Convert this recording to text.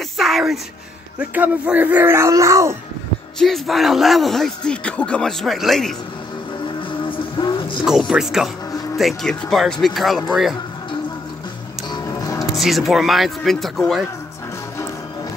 Sirens! They're coming for your favorite out loud. Cheers, final level. I see Coca much respect, ladies. Nicole Briscoe. Thank you. Inspires me, Carla Bria. Season 4 Mine, Spin Tuck Away.